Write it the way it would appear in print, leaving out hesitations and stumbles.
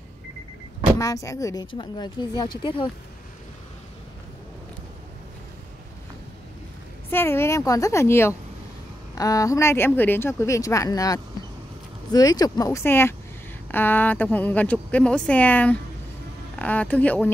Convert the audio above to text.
Mai em sẽ gửi đến cho mọi người video chi tiết hơn. Xe thì bên em còn rất là nhiều. Hôm nay thì em gửi đến cho quý vị và bạn dưới chục mẫu xe, tầm khoảng gần chục cái mẫu xe thương hiệu của